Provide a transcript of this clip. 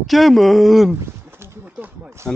Come on.